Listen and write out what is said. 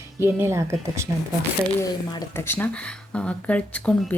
ಎಣ್ಣೆಲಿ ಹಾಕಿದ ತಕ್ಷಣ ಅಥವಾ ಫ್ರೈ ಮಾಡಿದ ತಕ್ಷಣ ಕಳ್ಚ್ಕೊಂಡು.